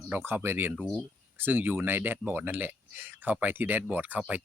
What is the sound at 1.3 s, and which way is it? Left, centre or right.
Speech, right.